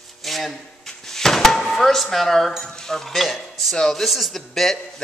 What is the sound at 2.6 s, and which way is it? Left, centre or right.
Speech, centre.